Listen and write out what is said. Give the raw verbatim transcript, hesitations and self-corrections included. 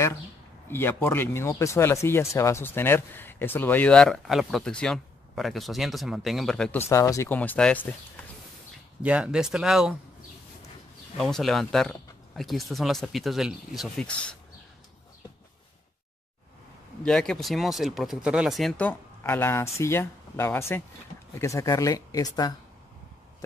Y ya por el mismo peso de la silla se va a sostener. Esto les va a ayudar a la protección para que su asiento se mantenga en perfecto estado, así como está este. Ya de este lado vamos a levantar, aquí estas son las tapitas del Isofix. Ya que pusimos el protector del asiento a la silla, la base, hay que sacarle esta.